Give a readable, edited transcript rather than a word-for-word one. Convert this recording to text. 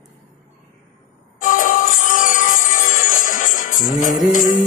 मेरे।